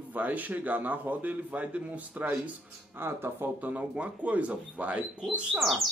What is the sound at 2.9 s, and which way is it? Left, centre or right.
Speech, right.